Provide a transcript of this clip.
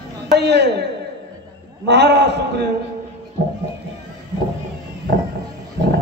आइए महाराज सुग्रीव।